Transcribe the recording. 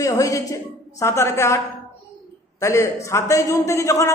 হয়ে যাচ্ছে, 7 আর 1 8। তাহলে 7ই জুন থেকে যখন।